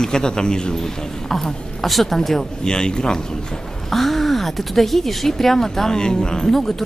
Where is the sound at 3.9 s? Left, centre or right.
Centre.